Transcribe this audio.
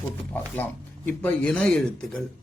போட்டு பார்க்கலாம். இப்போ இன எழுத்துக்கள்.